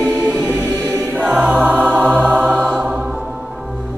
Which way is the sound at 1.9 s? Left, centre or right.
Right.